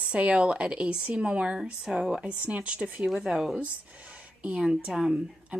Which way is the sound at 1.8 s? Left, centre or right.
Centre.